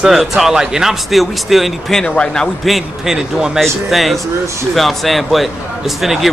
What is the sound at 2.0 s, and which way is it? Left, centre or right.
Speech, centre.